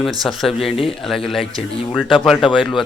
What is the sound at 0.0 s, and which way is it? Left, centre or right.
Speech, centre.